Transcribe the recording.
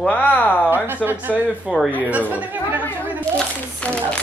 Wow, I'm so excited for you. Let's put them here. We don't have to worry them. This is so